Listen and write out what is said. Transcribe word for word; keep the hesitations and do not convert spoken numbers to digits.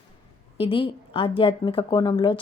ఇది ఆధ్యాత్మిక కోణంలో.